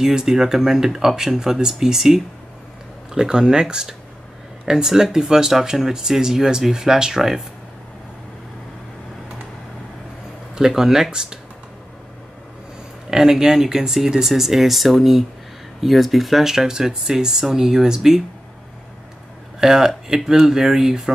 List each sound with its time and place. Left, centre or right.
0.0 s speech: centre
10.7 s speech: centre
13.1 s speech: centre
19.6 s speech: centre